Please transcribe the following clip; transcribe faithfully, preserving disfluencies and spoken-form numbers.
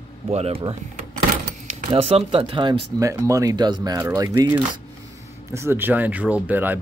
Whatever. Now, sometimes money does matter. Like these, this is a giant drill bit I